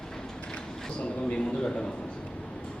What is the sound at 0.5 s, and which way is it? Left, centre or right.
A man's voice, left.